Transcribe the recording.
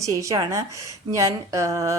ശേഷമാണ് ഞാൻ.